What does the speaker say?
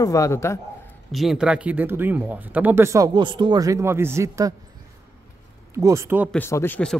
Tá? De entrar aqui dentro do imóvel. Tá bom, pessoal? Gostou? Agenda uma visita. Gostou, pessoal? Deixa eu ver seu